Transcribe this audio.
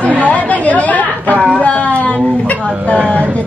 Simbah teng ngene kuburan ngoten.